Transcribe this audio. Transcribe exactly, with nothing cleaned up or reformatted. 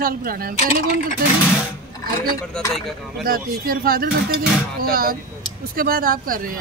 साल पुराना है। पहले कौन करते थे आपके? परदादा का काम है। दादी, फिर फादर करते थे, वो आप, उसके बाद आप कर रहे हैं।